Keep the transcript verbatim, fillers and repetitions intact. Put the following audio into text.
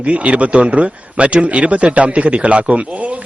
இருபத்தொன்று மற்றும் இருபத்தெட்டாம் திகதிகளாகும்.